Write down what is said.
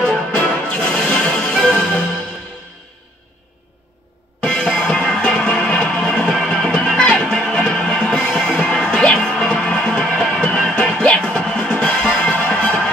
Yes! Yes!